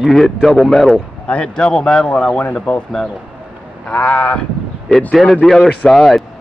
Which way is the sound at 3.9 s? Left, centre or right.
Left.